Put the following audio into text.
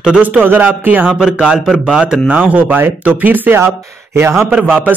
तो दोस्तों अगर आपके यहाँ पर कॉल पर बात ना हो पाए तो फिर से आप यहाँ पर वापस।